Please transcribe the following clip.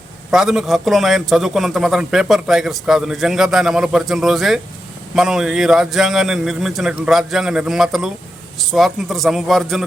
ప్రాథమిక హక్కులు ఉన్నాయని చదువుకున్నంత మాత్రం పేపర్ టైగర్స్ కాదు. నిజంగా దాన్ని అమలుపరిచిన రోజే మనం ఈ రాజ్యాంగాన్ని నిర్మించినటువంటి రాజ్యాంగ నిర్మాతలు, స్వాతంత్ర సముపార్జన.